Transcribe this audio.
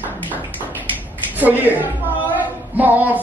So yeah, my arms.